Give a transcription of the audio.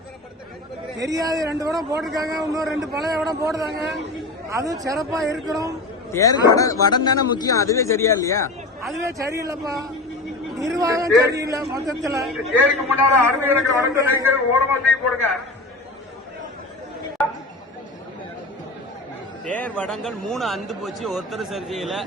தெரியாது, 2 வடம் போட்டிருக்காங்க, இன்னும் 2 பழைய வடம் போடுறாங்க. அதுவும் சிறப்பா இருக்கணும். தேருக்கு வடம் தானே முக்கியம், அதுவே சரியா இல்லையா? அதுவே சரியில்லைப்பா, நிர்வாகம் சரியில்லை மொத்தத்துல. தேருக்கு முன்னால அருந்து கிடக்கிற வடத்தை தயவு செய்து ஓரமா தூக்கி போடுங்க. தேர் வடங்கள் 3 அந்து போச்சு, ஒருத்தர் சரி செய்யல.